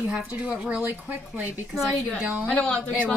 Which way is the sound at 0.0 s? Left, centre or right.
Right.